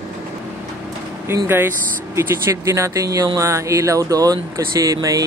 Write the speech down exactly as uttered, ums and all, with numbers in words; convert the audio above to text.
Yun guys, i-check din natin yung uh, ilaw doon kasi may